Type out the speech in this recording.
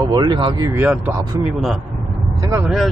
멀리 가기 위한 또 아픔이구나 생각을 해야죠.